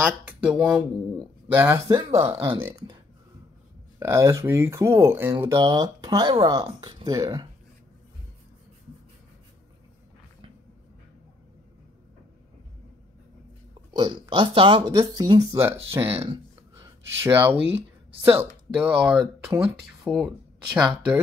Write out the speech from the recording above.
The one that has Simba on it. That is pretty cool. And with the Pyrock there. Well, let's start with the scene selection, shall we? So, there are 24 chapters.